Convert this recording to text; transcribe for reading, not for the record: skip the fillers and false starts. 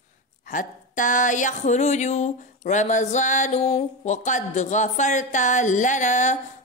Hatta yakhruju Ramazanu wa qad ghafarta lana.